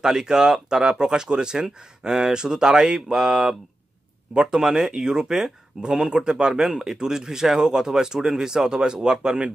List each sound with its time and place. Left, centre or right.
0.0 s speech: centre